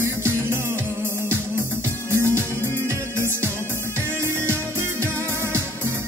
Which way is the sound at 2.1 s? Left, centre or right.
Right.